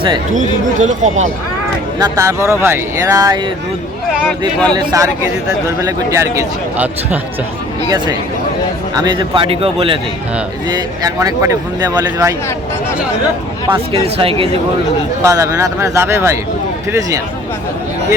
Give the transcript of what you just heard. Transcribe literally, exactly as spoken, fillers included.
দুধ দুধ হলে কপাল। না, তারপরও ভাই এরা এই দুধ যদি বলে চার কেজি, তা ধরবে লাগবে দেড় কেজি। আচ্ছা আচ্ছা। ঠিক আছে, আমি এই যে পার্টিকেও বলে দিই হ্যাঁ। যে এক অনেক পার্টি ফোন দিয়ে বলে যে ভাই পাঁচ কেজি ছয় কেজি গরু দুধ পাওয়া যাবে না, তার মানে যাবে ভাই ফ্রিজিয়ান।